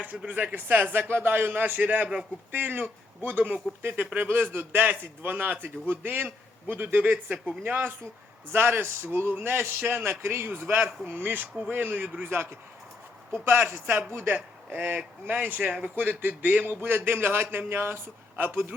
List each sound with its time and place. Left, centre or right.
0.0 s a man's voice: right
12.2 s a man's voice: right